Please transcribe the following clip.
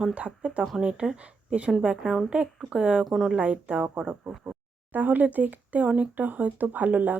থাকবে তখন এটার পেছন ব্যাকগ্রাউন্ডটা একটু কোনো লাইট দেওয়া করাবো, তাহলে দেখতে অনেকটা হয়তো ভালো লাগবে।